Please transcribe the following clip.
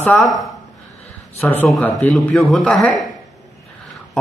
साथ सरसों का तेल उपयोग होता है।